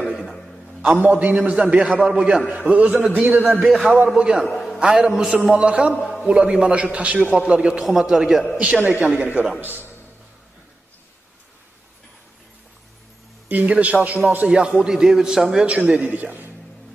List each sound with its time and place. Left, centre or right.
0.0 s a sound: centre
1.0 s a man's voice: right
3.6 s a man's voice: centre
4.2 s a man's voice: centre
4.5 s a sound: centre
4.7 s a man's voice: centre
7.8 s a man's voice: centre
9.2 s a man's voice: right
13.5 s a man's voice: right; by 15.6 s centre
15.6 s a man's voice: right